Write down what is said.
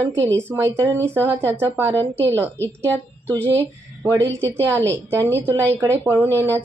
केलीस. मैत्रिणीसह त्याचं पारण केलं. इतक्यात तुझे वडील तिथे आले. त्यांनी तुला इकडे पळून येण्याचं.